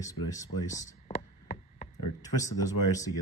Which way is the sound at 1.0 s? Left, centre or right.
Left.